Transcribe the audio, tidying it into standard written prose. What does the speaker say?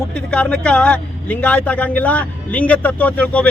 ಹುಟ್ಟಿದ ಕಾರಣಕ್ಕ ಲಿಂಗಾಯತ ಆಗಂಗಿಲ್ಲ. ಲಿಂಗ ತತ್ವ ತಿಳ್ಕೊಬೇಕು.